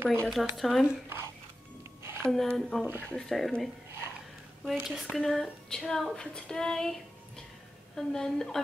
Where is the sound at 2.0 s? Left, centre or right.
Right.